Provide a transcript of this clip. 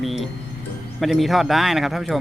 มันจะมีทอดได้นะครับท่านผู้ชม